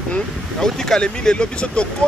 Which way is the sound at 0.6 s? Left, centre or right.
Centre.